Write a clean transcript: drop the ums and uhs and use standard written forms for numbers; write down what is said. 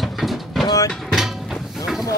Come on. Come on.